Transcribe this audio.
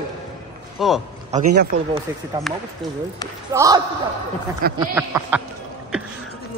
Ô, alguém já falou pra você que você tá mal gostoso hoje? Nossa!